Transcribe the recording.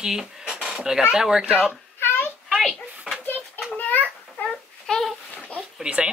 But I got that worked out. Hi. Hi. What are you saying?